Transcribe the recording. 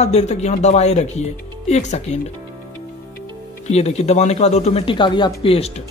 देर तक यहाँ दबाए रखिए, 1 सेकेंड। ये देखिए दबाने के बाद ऑटोमेटिक आ गया पेस्ट।